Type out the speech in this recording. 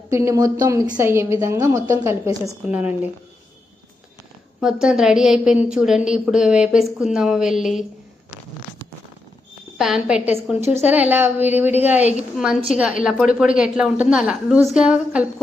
పిండి మొత్తం మిక్స్ అయ్యే విధంగా మొత్తం కలిపేసేసుకున్నానండి. మొత్తం రెడీ అయిపోయింది చూడండి. ఇప్పుడు వేపేసుకుందాము. వెళ్ళి ప్యాన్ పెట్టేసుకుని చూసారా ఎలా విడివిడిగా ఎగి మంచిగా ఇలా పొడి పొడిగా ఎట్లా ఉంటుందో అలా లూజ్గా కలుపుకో.